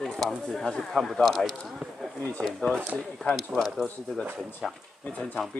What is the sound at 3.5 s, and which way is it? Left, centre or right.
Speech, centre.